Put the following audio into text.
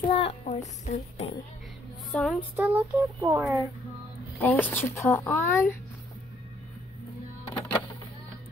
Or something. So I'm still looking for things to put on.